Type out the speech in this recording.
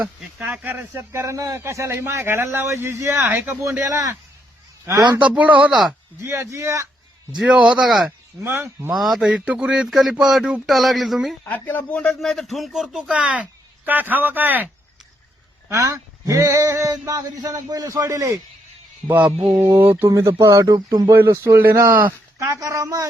हे काय करायचं शेतकऱ्यानं? कशाला ही माय घालायला लावायची? जिया आहे का बोंड याला? हा? कोणता पुढं होता? जिया जिया. जिओ होता काय? मग. मग आता ही टुकुरी इतकली पळाटी उपटा लागली तुम्ही. आता त्याला बोंडच नाही तर ठून करतो काय? काय खावा काय? हा, हे हे हे माग दिसाना बैल सोडले. बाबू, तुम्ही तर पळाटी उपटून बैल सोडले ना. काय करा मग?